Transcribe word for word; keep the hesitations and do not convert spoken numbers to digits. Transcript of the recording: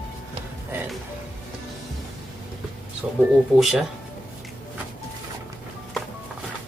Ayan. So, buo po siya.